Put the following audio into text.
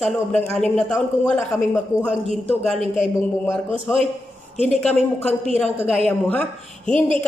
Sa loob ng 6 na taon kung wala kaming makuhang ginto galing kay Bongbong Marcos. Hoy, hindi kami mukhang pirang kagaya mo, ha? Hindi.